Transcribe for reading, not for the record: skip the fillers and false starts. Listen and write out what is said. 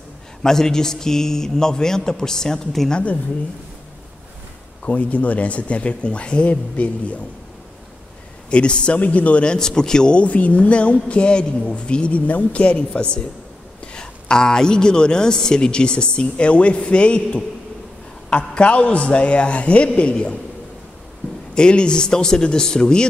Mas ele diz que 90% não tem nada a ver com ignorância, tem a ver com rebelião. Eles são ignorantes porque ouvem e não querem ouvir e não querem fazer. A ignorância, ele disse assim, é o efeito, a causa é a rebelião. Eles estão sendo destruídos.